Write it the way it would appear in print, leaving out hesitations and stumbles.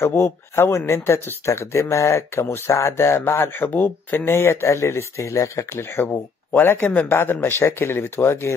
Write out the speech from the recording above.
الحبوب، أو ان انت تستخدمها كمساعدة مع الحبوب في ان هي تقلل استهلاكك للحبوب. ولكن من بعد المشاكل اللي بتواجه.